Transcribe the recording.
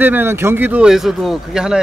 되면은 경기도에서도 그게 하나의.